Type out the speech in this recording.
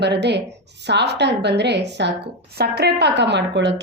ಬರದೆ ಸಾಫ್ಟಾಗಿ ಬಂದರೆ ಸಾಕು. ಸಕ್ಕರೆ ಪಾಕ ಮಾಡ್ಕೊಳ್ಳೋಕೆ.